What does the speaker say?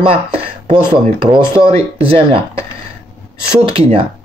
Poslovni prostori, zemlja. Sutkinja.